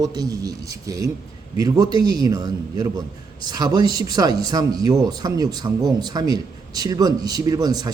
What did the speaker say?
땡기기 20게임. 밀고 땡기기는 여러분 4번 14, 23, 25, 36, 30, 31, 7번, 21번,